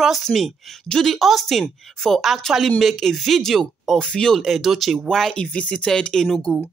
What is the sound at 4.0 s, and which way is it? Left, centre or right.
Speech, centre.